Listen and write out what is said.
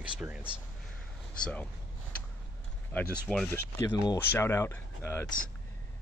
Experience. So I just wanted to give them a little shout out. It's